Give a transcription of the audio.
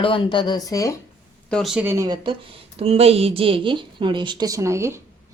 ಮಾಡುವಂಥ ದೋಸೆ ತೋರಿಸಿದ್ದೀನಿ ಇವತ್ತು. ತುಂಬ ಈಸಿಯಾಗಿ ನೋಡಿ ಎಷ್ಟು ಚೆನ್ನಾಗಿ.